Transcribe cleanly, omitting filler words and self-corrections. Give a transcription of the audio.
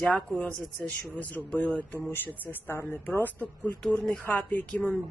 Дякую за це, що ви зробили, тому що це став не просто культурний хаб, яким він.